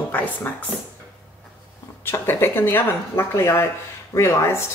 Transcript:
Base mix. Chuck that back in the oven. Luckily I realised.